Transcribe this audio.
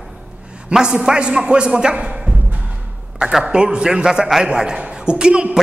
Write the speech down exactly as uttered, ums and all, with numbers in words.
Mas se faz uma coisa contra ela, há quatorze anos atrás, aí guarda. O que não